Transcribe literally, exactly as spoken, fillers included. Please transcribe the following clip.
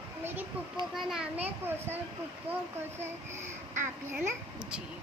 मेरी पुप्पो का नाम है कौशल पुप्पो, कौशल आप है ना? जी।